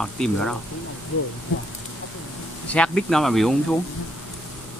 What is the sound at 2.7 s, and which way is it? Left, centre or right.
Speech, centre.